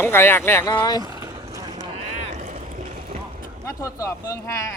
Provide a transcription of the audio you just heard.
ผมก็อยากแลกหน่อย มาทดสอบเบิงห้า